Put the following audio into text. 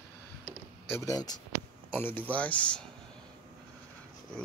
Evident on the device.